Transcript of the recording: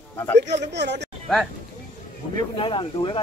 Mantap.